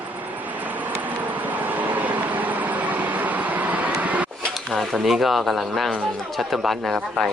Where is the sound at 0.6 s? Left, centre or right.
Right.